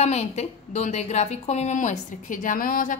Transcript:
Donde el gráfico a mí me muestre que ya me va a